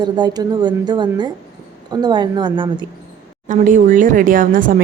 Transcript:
ചെറുതായിട്ടൊന്ന് വെന്ത് വന്ന് ഒന്ന് വഴന്ന് വന്നാൽ മതി. നമ്മുടെ ഈ ഉള്ളി റെഡിയാവുന്ന സമയം.